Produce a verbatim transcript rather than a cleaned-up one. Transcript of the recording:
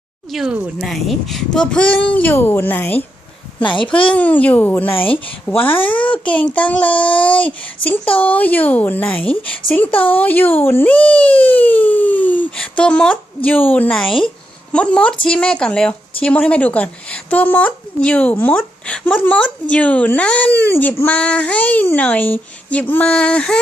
อยู่ไหน ตัวผึ้งอยู่ไหน ไหนผึ้งอยู่ไหน ว้าว เก่งจังเลย สิงโตอยู่ไหน สิงโตอยู่นี่ ตัวมดอยู่ไหน มดมดชี้แม่ก่อนเร็ว ชี้มดให้แม่ดูก่อน ตัวมดอยู่มด มดมดอยู่นั่น หยิบมาให้หน่อย หยิบมาให้